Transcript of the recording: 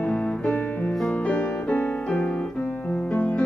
(no speech)